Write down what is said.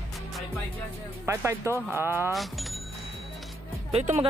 5.5 yan, sir. 5.5 to? Ah. Ito maganda.